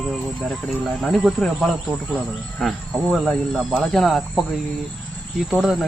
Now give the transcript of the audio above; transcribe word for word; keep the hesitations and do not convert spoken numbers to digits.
ಬೇರೆ ಕಡೆ ಇಲ್ಲ. ನನಗೆ ಗೊತ್ತಿರೋ ಹೆಬ್ಬಾಳ ತೋಟಗಳು ಅದಾವೆ, ಹಾಂ. ಅವು ಎಲ್ಲ ಇಲ್ಲ. ಭಾಳ ಜನ ಅಕ್ಕಪಕ್ಕ ಈ ಈ ತೋಟದ.